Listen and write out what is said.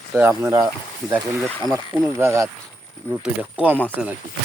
তাই আপনারা দেখেন যে আমার কোনো জায়গা লতিটা কম আছে নাকি।